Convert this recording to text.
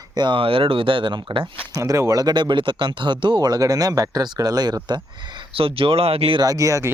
ಎರಡು ವಿಧ ಇದೆ ನಮ್ಮ ಕಡೆ. ಅಂದರೆ ಒಳಗಡೆ ಬೆಳೀತಕ್ಕಂತಹದ್ದು ಒಳಗಡೆನೇ ಬ್ಯಾಕ್ಟೀರಿಯಾಸ್ಗಳೆಲ್ಲ ಇರುತ್ತೆ. ಸೊ ಜೋಳ ಆಗಲಿ, ರಾಗಿ ಆಗಲಿ.